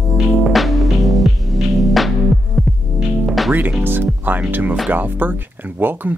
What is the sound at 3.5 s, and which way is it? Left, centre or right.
Music, right.